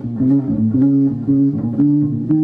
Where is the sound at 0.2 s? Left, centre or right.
Centre.